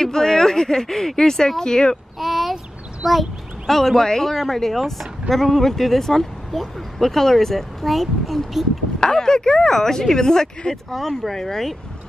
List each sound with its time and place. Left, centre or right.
0.0 s speech: centre
2.1 s a sound: centre
3.0 s speech: centre
9.0 s speech: left
10.9 s speech: centre